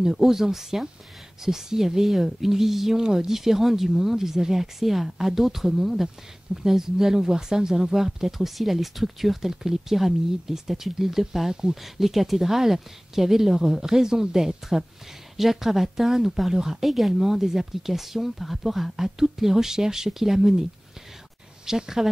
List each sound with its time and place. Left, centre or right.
0.0 s speech: centre
21.6 s speech: centre